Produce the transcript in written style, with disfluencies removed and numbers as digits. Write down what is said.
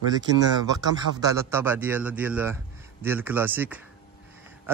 ولكن باقا محافظة على الطابع ديال الكلاسيك.